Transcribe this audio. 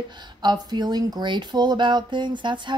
of feeling grateful about things. That's how